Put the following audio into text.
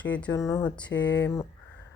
সেই জন্য হচ্ছে।